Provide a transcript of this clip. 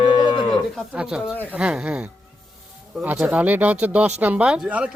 আচ্ছা, হ্যাঁ হ্যাঁ, আচ্ছা, তাহলে এটা হচ্ছে 10 নাম্বার।